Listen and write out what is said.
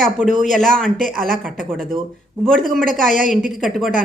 అప్పుడు ఎలా అంటే అలా కట్టకూడదు. బూడిద గుమ్మడికాయ ఇంటికి కట్టుకోవడానికి.